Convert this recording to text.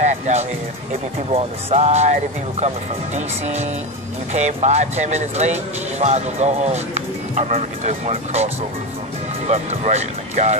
Packed out here. It be people on the side, it be people coming from DC. You came 5, 10 minutes late, you might as well go home. I remember he did one crossover from left to right, and the guy